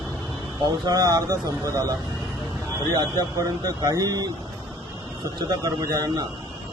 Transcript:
पावसाळा अर्धा संपत आला तरी अद्यापपर्यंत काही स्वच्छता कर्मचाऱ्यांना.